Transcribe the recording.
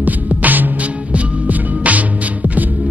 (no speech)